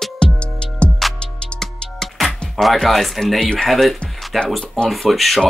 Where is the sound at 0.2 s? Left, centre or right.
Left.